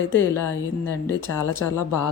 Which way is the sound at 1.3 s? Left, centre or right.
Left.